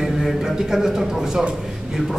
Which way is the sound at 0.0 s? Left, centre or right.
Centre.